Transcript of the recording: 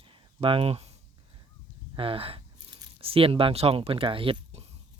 บางเซียนบางช่องเพิ่นก็เฮ็ด